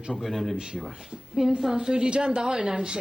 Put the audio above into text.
Çok önemli bir şey var. Benim sana söyleyeceğim daha önemli şey.